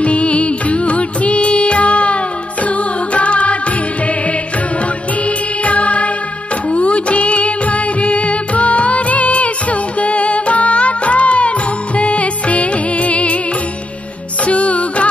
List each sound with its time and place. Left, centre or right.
0.0 s music: left
5.2 s music: left
14.4 s music: left